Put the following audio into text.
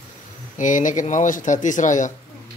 Ngene ket mau wis dadi sira ya.